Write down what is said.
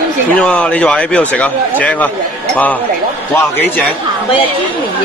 咁啫嘛，你就話喺邊度食啊？正啊！啊，哇，幾正！唔係啊，煎。